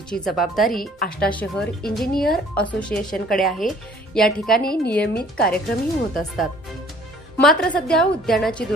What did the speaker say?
जबाबदारी आष्टा शहर इंजिनियर असोसिएशनकडे आहे. या ठिकाणी नियमित कार्यक्रमही होत असतात. मात्र सध्या उद्यानाची.